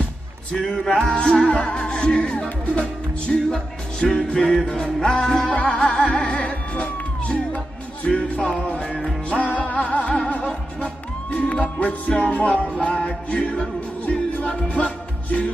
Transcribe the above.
Tonight should be the night to fall in love with someone like you.